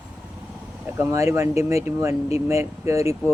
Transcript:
ചെക്കന്മാർ വണ്ടിമ്മ ഏറ്റുമ്പോൾ വണ്ടിമ്മ കയറി.